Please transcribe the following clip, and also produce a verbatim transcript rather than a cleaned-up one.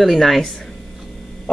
Really nice.